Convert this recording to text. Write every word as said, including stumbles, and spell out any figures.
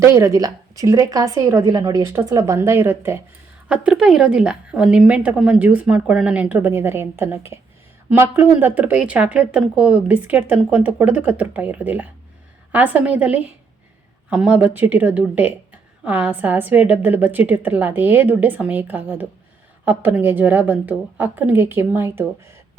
ಇರೋದಿಲ್ಲ, ಚಿಲ್ಲರೆ ಕಾಸೇ ಇರೋದಿಲ್ಲ ನೋಡಿ. ಎಷ್ಟೋ ಸಲ ಬಂದ ಇರುತ್ತೆ, ಹತ್ತು ರೂಪಾಯಿ ಇರೋದಿಲ್ಲ. ಒಂದು ನಿಂಬೆಹಣ್ಣು ತೊಗೊಂಬಂದು ಜ್ಯೂಸ್ ಮಾಡ್ಕೊಡೋಣ, ನೆಂಟರು ಬಂದಿದ್ದಾರೆ ಅಂತನ್ನೋಕ್ಕೆ. ಮಕ್ಕಳು ಒಂದು ಹತ್ತು ರೂಪಾಯಿ ಚಾಕ್ಲೇಟ್ ತಂದ್ಕೋ, ಬಿಸ್ಕೆಟ್ ತಂದ್ಕೋ ಅಂತ ಕೊಡೋದಕ್ಕೆ ಹತ್ತು ರೂಪಾಯಿ ಇರೋದಿಲ್ಲ. ಆ ಸಮಯದಲ್ಲಿ ಅಮ್ಮ ಬಚ್ಚಿಟ್ಟಿರೋ ದುಡ್ಡೇ, ಆ ಸಾಸಿವೆ ಡಬ್ಬದಲ್ಲಿ ಬಚ್ಚಿಟ್ಟಿರ್ತಾರಲ್ಲ, ಅದೇ ದುಡ್ಡೇ ಸಮಯಕ್ಕಾಗೋದು. ಅಪ್ಪನಿಗೆ ಜ್ವರ ಬಂತು, ಅಕ್ಕನಿಗೆ ಕೆಮ್ಮಾಯಿತು.